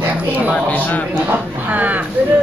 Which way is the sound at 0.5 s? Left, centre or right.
Left.